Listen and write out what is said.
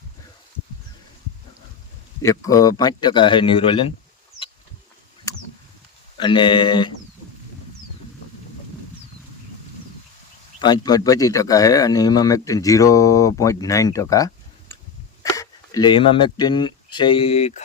એક 5% છે ન્યુરોલિન અને 5.25% છે અને ઇમામેક્ટિન 0.9%. એટલે ઇમામેક્ટિન છે એ.